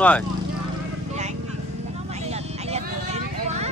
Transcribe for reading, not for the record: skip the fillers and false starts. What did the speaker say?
Rồi. Anh Nhật.